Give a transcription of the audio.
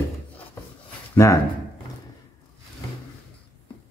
Näin.